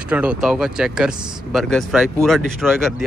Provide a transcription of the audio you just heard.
Restaurant होता होगा, checkers burgers fry, पूरा डिस्ट्रॉय कर दिया।